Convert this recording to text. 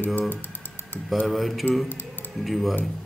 0 to pi by 2 dy.